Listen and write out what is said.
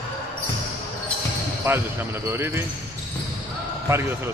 Πάλι δεξιά με τον Βεωρίδη. Πάρει και το δεύτερο.